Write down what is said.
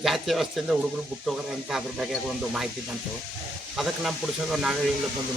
ಜಾತಿ ವ್ಯವಸ್ಥೆಯಿಂದ ಹುಡುಗರು ಬಿಟ್ಟು ಹೋಗ್ರ ಅಂತ ಅದ್ರ ಬಗ್ಗೆ ಒಂದು ಮಾಹಿತಿ ಬಂತು. ಅದಕ್ಕೆ ನಮ್ಮ ಪುರುಷರು ನಾವೇ ಇಲ್ಲಿ ಬಂದು.